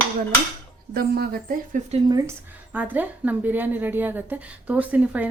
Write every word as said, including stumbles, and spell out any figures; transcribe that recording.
ಹೋಗಲ್ಲ, ದಮ್ ಆಗುತ್ತೆ. Fifteen minutes ಆದರೆ ನಮ್ಮ ಬಿರಿಯಾನಿ ರೆಡಿ ಆಗುತ್ತೆ. ತೋರಿಸ್ತೀನಿ ಫೈನಲ್.